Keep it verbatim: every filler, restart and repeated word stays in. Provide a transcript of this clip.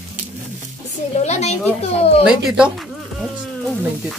Si Lola, ninety-two. ninety-two? Oh, ninety-two.